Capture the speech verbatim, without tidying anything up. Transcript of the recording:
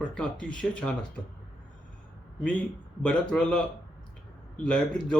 प्रश्न अतिशय छान असतात. मी बऱ्याच वेळेला लायब्ररीत जाऊन.